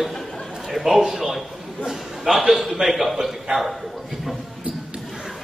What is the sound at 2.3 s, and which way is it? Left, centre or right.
Speech, centre.